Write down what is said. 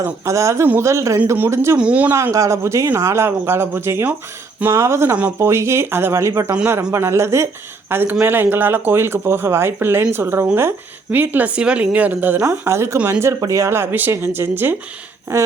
அதாவது முதல் 2 முடிஞ்சு மூணாங்கால பூஜையும் நாலாம் கால பூஜையும் மாவது நம்ம போய் அதை வழிபட்டோம்னா ரொம்ப நல்லது. அதுக்கு மேலே எங்களால் கோயிலுக்கு போக வாய்ப்பில்லைன்னு சொல்கிறவங்க வீட்டில் சிவலிங்கம் இருந்ததுன்னா அதுக்கு மஞ்சள் பொடியால் அபிஷேகம் செஞ்சு.